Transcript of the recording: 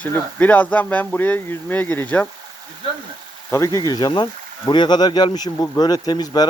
Şimdi birazdan ben buraya yüzmeye gireceğim. Girecek mi? Tabii ki gireceğim lan. Buraya kadar gelmişim, bu böyle temiz berrak.